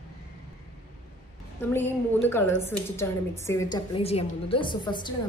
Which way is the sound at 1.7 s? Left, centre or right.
Centre.